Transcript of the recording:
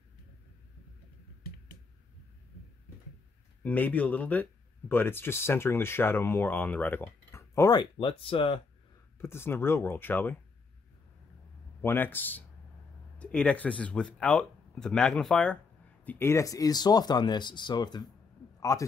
Maybe a little bit, but it's just centering the shadow more on the reticle. All right, let's put this in the real world, shall we? 1x to 8x, this is without the magnifier. The 8x is soft on this, so if the optics